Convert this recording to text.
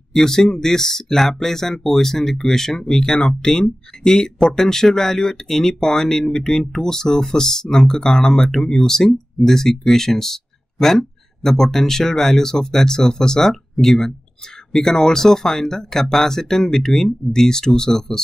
Using this Laplace and Poisson equation, we can obtain ഈ potential value at any point in between two surface നമുക്ക് കാണാൻ പറ്റും using this equations when the potential values of that surface are given. We can also find the capacitance between these two surfaces.